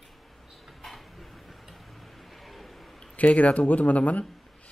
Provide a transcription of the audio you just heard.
Oke, kita tunggu teman-teman.